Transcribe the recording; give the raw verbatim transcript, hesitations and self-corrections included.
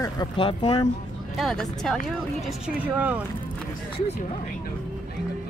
A platform? No, it doesn't tell you. You just choose your own. Choose your own.